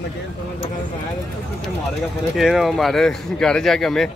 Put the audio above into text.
ये ना हमारे घर जाके हमें।